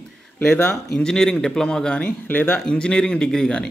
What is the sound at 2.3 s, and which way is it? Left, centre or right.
Speech, left.